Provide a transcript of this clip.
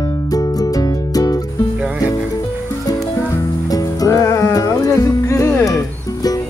Jangan. Wah, Abang suka.